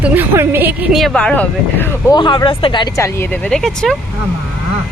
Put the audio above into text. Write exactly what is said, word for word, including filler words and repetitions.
তুমি আমার মেয়েকে নিয়ে বার হবে, ও হাফ রাস্তা গাড়ি চালিয়ে দেবে, দেখেছো?